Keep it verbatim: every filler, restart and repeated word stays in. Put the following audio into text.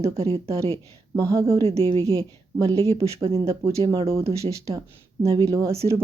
ಕರೆಯುತ್ತಾರೆ. ಮಹಾಗೌರಿ ದೇವಿಗೆ ಮಲ್ಲಿಗೆ ಪುಷ್ಪದಿಂದ ಪೂಜೆ ಮಾಡುವುದು ಶ್ರೇಷ್ಠ. ನವಿಲು ಹಸಿರು.